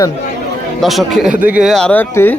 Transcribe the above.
দর্শক, এদিকে আরো একটি।